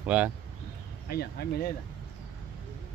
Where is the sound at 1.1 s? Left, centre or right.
Left.